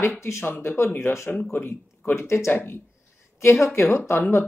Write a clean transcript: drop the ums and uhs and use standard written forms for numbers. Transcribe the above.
আরেকটি সন্দেহ নিরসন করিতে চাহি। কেহ কেহ তন্মধ্যে।